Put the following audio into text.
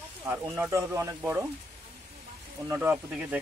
আর ওড়নাটা হবে অনেক বড়, ওড়নাটাও আপনাদেরকে।